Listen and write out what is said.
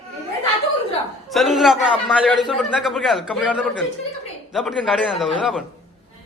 जातो रुद्रा. चल रुद्रा, आपण माझ्या गाडी पटकन कपडे घाल, कपडे घाल पटकन, जा पटकन, गाडी आणायला जाऊ चल आपण.